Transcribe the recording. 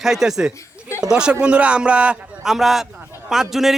খাইতেছে। দর্শক বন্ধুরা, আমরা 5 জনেরই।